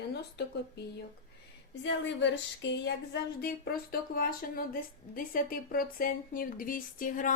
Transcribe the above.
90 копійок. Взяли вершки, як завжди, Простоквашино 10% 200 грам.